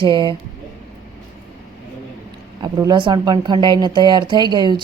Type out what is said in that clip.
છે. આપણું લસણ પણ ખંડાઈને તૈયાર થઈ ગયું.